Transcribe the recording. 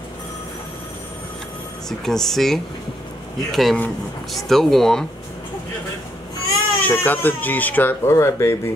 As you can see, he came still warm. Check out the Gstripe. All right, baby.